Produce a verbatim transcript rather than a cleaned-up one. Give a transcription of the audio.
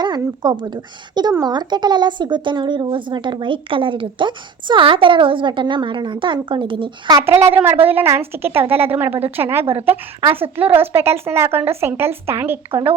ಅನ್ಕೋಬೋದು. ಇದು ಮಾರ್ಕೆಟಲ್ಲೆಲ್ಲ ಸಿಗುತ್ತೆ ನೋಡಿ, rose water white colour ಇರುತ್ತೆ. ಸೊ ಆ ಥರ ರೋಸ್ ವಾಟರ್ನ ಮಾಡೋಣ ಅಂತ ಅನ್ಕೊಂಡಿದ್ದೀನಿ. ಪಾತ್ರೆಲಾದ್ರೂ ಮಾಡ್ಬೋದು, ಇಲ್ಲ ನಾನ್ ಸ್ಟಿಕ್ಕಿ ತವದಲ್ಲಾದ್ರೂ ಮಾಡ್ಬೋದು, ಚೆನ್ನಾಗಿ ಬರುತ್ತೆ. ಆ ಸುತ್ತಲೂ ರೋಸ್ ಪೆಟಲ್ಸ್ನ ಹಾಕೊಂಡು ಸೆಂಟ್ರಲ್ ಸ್ಟ್ಯಾಂಡ್ ಇಟ್ಕೊಂಡು.